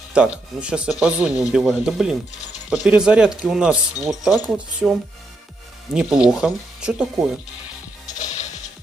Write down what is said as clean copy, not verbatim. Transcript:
Так, ну сейчас я по зоне убиваю. Да блин. По перезарядке у нас вот так вот все. Неплохо. Что такое?